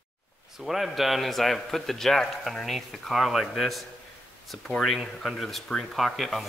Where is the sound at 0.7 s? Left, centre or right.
Centre.